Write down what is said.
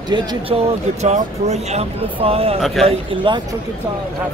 Digital guitar preamplifier. I play electric guitar. I have